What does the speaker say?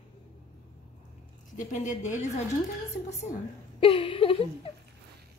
Se depender deles, é o dia inteiro assim passeando.